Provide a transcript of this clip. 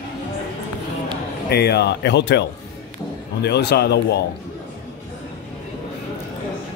A hotel on the other side of the wall.